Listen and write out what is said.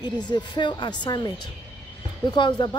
It is a failed assignment because the